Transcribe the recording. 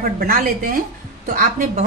बना लेते हैं। तो आपने बहुत।